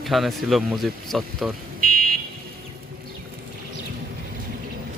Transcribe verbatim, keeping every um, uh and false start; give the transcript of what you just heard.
এখানে ছিল মুজিব চত্বর।